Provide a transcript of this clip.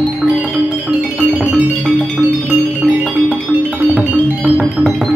(no speech)